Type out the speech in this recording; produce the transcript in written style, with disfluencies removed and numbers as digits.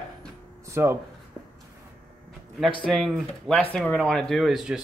So last thing we're gonna wanna do is just